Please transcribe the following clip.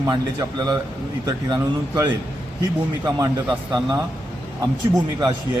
मांडल्याची आपल्याला इतर ठिकाणाहून कळेल. ही भूमिका मांडत असताना आमची भूमिका अशी आहे.